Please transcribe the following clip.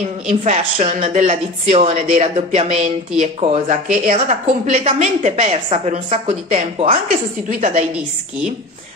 In fashion dell'addizione, dei raddoppiamenti e cosa, che è andata completamente persa per un sacco di tempo, anche sostituita dai dischi.